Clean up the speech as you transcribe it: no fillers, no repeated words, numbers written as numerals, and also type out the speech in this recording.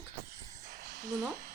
Bunu.